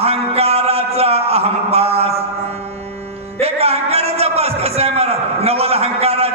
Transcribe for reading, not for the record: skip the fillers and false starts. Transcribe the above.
अहंकाराचा अहंपास. एक अहंकाराचा पास कसा आहे महाराज? नवल अहंकाराचा.